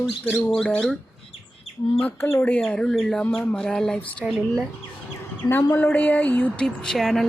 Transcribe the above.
திருவோட அருள், மக்களுடைய அருள் இல்லாமல் மரா life style இல்லை. நம்மளுடைய யூடியூப் சேனல்.